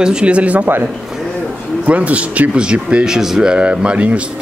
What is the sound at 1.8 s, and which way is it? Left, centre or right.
Speech, right.